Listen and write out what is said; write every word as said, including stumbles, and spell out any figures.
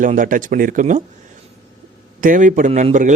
வந்து அட்டாச் பண்ணியிருக்கோங்க. தேவைப்படும் நண்பர்கள்.